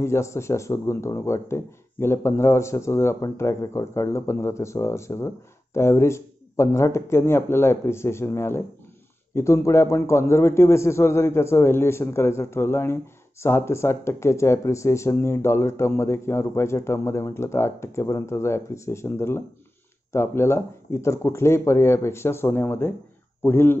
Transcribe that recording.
ही जास्त शाश्वत गुंतवणूक वाटते. गेल्या 15 वर्षाचं जर आपण ट्रॅक रेकॉर्ड काढलं, 15 ते 16 वर्षाचं, तर ॲव्हरेज 15 टक्क्यांनी आपल्याला ॲप्रिसिएशन मिळालं आहे. इथून पुढे आपण कॉन्झर्वेटिव्ह बेसिसवर जरी त्याचं व्हॅल्युएशन करायचं ठरवलं आणि 6 ते 7 टक्क्याच्या ॲप्रिसिएशननी डॉलर टर्ममध्ये किंवा रुपयाच्या टर्ममध्ये म्हटलं तर 8 टक्क्यापर्यंत जर ॲप्रिसिएशन धरलं, तर आपल्याला इतर कुठल्याही पर्यायापेक्षा सोन्यामध्ये पुढील.